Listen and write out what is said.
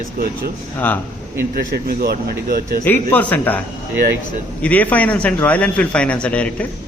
చేసుకోవచ్చు. Interest rate మీకు ఆటోమేటిక్గా వచ్చేస్తుంది. 8%? Right sir. ఇది ఏ ఫైనాన్స్ అండి? Royal Enfield finance direct?